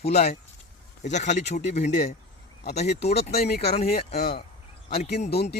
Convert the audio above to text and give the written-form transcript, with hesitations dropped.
फुलं आहे, याच्या खाली छोटी भेंडी आहे. आता हे तोडत नाही मी, कारण हे आणखीन 2-3.